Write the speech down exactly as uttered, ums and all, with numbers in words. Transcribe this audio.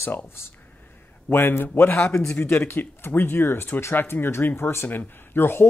When what happens if you dedicate three years to attracting your dream person and your whole